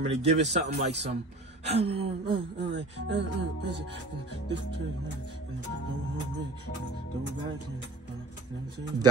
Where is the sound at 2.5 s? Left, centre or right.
Right.